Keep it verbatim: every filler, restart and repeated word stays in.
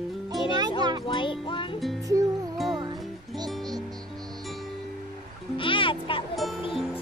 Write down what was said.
It is a white one. Two more. Ah, it's got little feet.